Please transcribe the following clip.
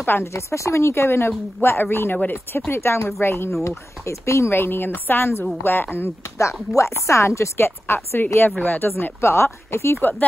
Bandages, especially when you go in a wet arena when it's tipping it down with rain or it's been raining and the sand's all wet and that wet sand just gets absolutely everywhere, doesn't it? But if you've got